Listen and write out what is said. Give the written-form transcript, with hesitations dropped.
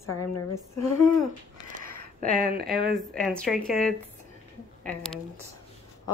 Sorry, I'm nervous. And it was, and Stray Kids, and all.